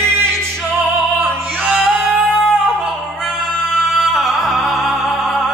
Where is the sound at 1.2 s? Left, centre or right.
Centre.